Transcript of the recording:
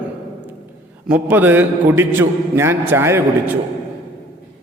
30 കുടിച്ചു, ഞാൻ ചായ കുടിച്ചു.